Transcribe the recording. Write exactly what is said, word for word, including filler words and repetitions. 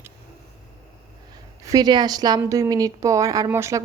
ফিরে আসলাম দুই মিনিট পর, আর মশলা।